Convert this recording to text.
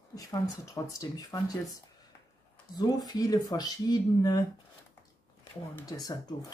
Ich fand sie trotzdem. Ich fand jetzt so viele verschiedene und deshalb durfte